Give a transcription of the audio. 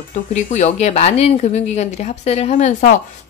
또 그리고 여기에 많은 금융기관들이 합세를 하면서